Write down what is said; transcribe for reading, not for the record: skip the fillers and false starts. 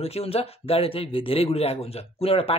के हुन्छ, गाडी चाहिँ धेरै गुडिरहेको हुन्छ कुनै एउटा।